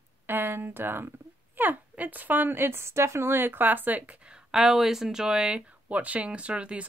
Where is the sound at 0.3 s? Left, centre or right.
Right.